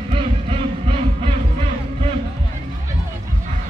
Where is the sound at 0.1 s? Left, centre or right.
Right.